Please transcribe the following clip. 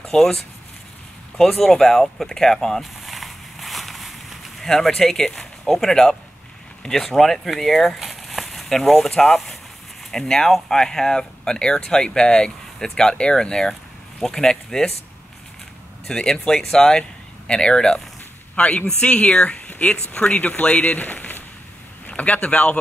Close the little valve, put the cap on, and I'm going to take it, open it up, and just run it through the air, then roll the top. And now I have an airtight bag that's got air in there. We'll connect this to the inflate side and air it up. All right, you can see here, it's pretty deflated. I've got the valve